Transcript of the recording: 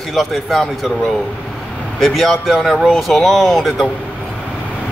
She lost their family to the road. They be out there on that road so long that the